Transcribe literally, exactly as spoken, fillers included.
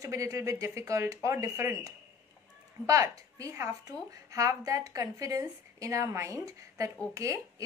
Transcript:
To be a little bit difficult or different, but we have to have that confidence in our mind that okay.